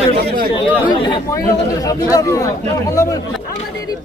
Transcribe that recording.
আমাদের।